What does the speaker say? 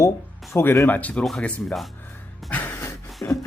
소개를 마치도록 하겠습니다.